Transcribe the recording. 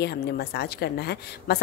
हमने मसाज करना है।